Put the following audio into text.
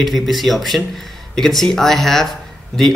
VPC option. You can see I have the